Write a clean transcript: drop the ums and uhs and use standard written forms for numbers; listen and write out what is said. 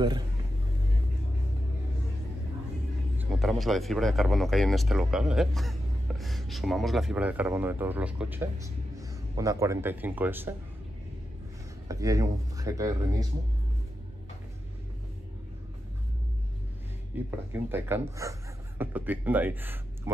Ver. Si encontramos la de fibra de carbono que hay en este local, ¿eh? Sumamos la fibra de carbono de todos los coches. Una 45S. Aquí hay un GTR Nismo. Y por aquí un Taycan. Lo tienen ahí.